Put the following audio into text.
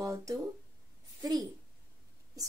To 3.